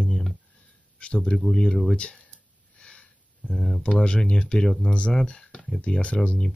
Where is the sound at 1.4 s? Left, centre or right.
Centre.